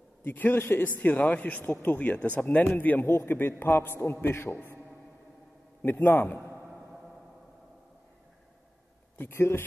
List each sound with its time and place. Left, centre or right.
0.2 s a man's voice: left
3.1 s a man's voice: left
3.3 s a man's voice: left
5.8 s a sound: left
6.7 s music: centre
9.2 s a man's voice: left